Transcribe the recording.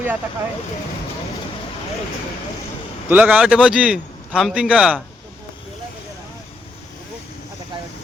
आता काय? तुला काय वाटते भाजी, थांबतीन का?